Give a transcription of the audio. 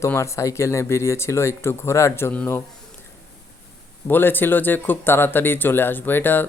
তোমার সাইকেল নিয়ে বেরিয়েছিল একটু ঘোরার জন্য। বলেছিল যে খুব তাড়াতাড়ি চলে আসবো। এটা।